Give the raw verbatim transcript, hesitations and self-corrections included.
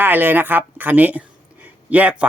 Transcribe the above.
ได้เลยนะครับคันนี้ แยกฝา